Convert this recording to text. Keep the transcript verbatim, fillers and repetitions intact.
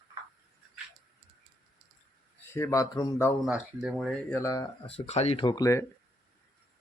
हे bathroom down असल्यामुळे याला असं खाली ठोकलंय.